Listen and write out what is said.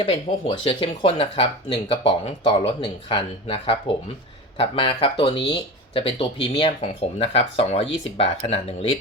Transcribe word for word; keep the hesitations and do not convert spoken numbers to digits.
จะเป็นพวกหัวเชื้อเข้มข้นนะครับ หนึ่ง กระป๋องต่อรถ หนึ่ง คันนะครับผม ถัดมาครับตัวนี้จะเป็นตัวพรีเมียมของผมนะครับ สองร้อยยี่สิบ บาทขนาด หนึ่ง ลิตร